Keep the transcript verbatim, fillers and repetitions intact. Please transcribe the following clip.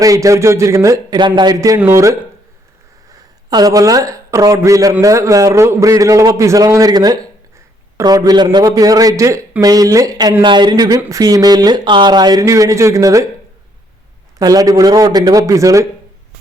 Rate അവർ ചോദിച്ചിരിക്കുന്നത് രണ്ടായിരത്തി എണ്ണൂറ്. അതേപോലെ റോട്ട് വീലറിന്റെ വേറൊരു ബ്രീഡിലുള്ള പപ്പീസുകളാണ് വന്നിരിക്കുന്നത്. റോട്ട് വീലറിന്റെ പപ്പീസ് റേറ്റ് മെയിലിന് എണ്ണായിരം രൂപയും ഫീമെയിലിന് ആറായിരം രൂപയാണ് ചോദിക്കുന്നത്. നല്ല അടിപൊളി റോട്ടിന്റെ പപ്പീസുകൾ.